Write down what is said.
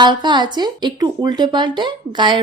হালকা আছে একটু উল্টে পাল্টে গায়ের।